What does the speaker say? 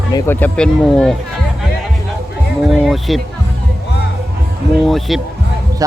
นี่ก็จะเป็นหมู่ 10 หมู่ 10